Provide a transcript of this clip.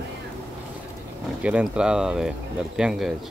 Aquí es la entrada del tianguis.